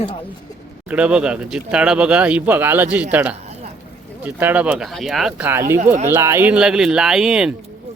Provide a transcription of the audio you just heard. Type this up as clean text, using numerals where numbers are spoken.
इकडं बघा जिताडा बघा, ही बघ आला जिताडा, जिताडा बघा. या खाली बघ, लाईन लागली लाईन.